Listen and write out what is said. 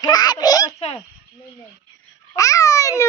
ঠিক আছে।